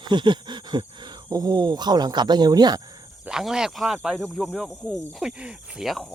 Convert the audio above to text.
โอ้โหเข้าหลังกลับได้ไงวะเนี่ย หลังแรกพลาดไปท่านผู้ชมเนี่ยโอ้โห เสียของ